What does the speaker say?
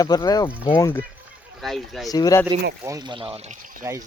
પર રહ્યો ભોંગ. શિવરાત્રીમાં ભોંગ બનાવવાનો ગાઈસ.